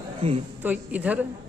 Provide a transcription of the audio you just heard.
तो इधर।